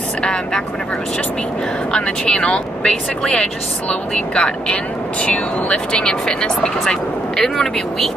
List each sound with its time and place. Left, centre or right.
0.2 s speech: centre
1.9 s speech: centre